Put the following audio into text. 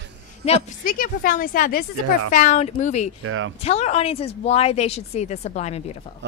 Now, speaking of profoundly sad, this is a profound movie. Yeah. Tell our audiences why they should see The Sublime and Beautiful.